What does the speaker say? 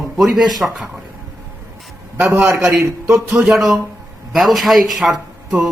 পরিবেশ রক্ষা করে। ব্যবহারকারীর তথ্য যেন ব্যবসায়িক স্বার্থ।